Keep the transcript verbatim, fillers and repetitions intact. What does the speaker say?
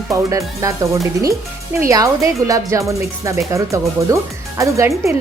ಪೌಡರ್ನ ತೊಗೊಂಡಿದ್ದೀನಿ. ನೀವು ಯಾವುದೇ ಗುಲಾಬ್ ಜಾಮೂನ್ ಮಿಕ್ಸ್ನ ಬೇಕಾದ್ರೂ ತೊಗೋಬೋದು. ಅದು ಗಂಟಿಲ್ಲ.